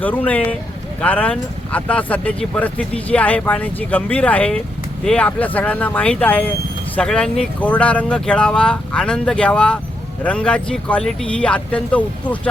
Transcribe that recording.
करू नये, कारण आता सध्याची परिस्थिती जी आहे पाण्याची गंभीर आहे, ते आपल्या सगळ्यांना माहीत आहे. सगळ्यांनी कोरडा रंग खेळावा, आनंद घ्यावा. रंगाची क्वालिटी ही अत्यंत उत्कृष्ट.